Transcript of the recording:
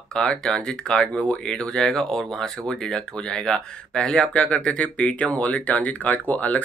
का transit card में वो ऐड हो जाएगा और वहां से वो डिडक्ट हो जाएगा। पहले आप क्या करते थे, Paytm wallet transit card को अलग